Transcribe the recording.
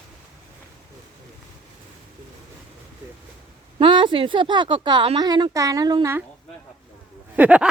น้องอาสินเสื้อผ้าเก่าๆเอามาให้น้องกายนะลุงนะ ได้ครับเดี๋ยวดูให้